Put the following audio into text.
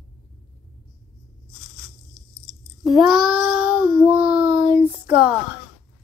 The One Sky.